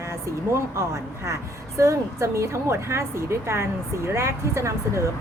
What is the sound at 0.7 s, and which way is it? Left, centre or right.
A woman's voice, right.